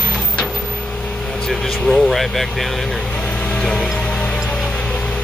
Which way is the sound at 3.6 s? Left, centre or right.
Left.